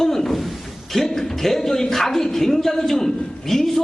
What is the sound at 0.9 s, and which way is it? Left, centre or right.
Speech, centre.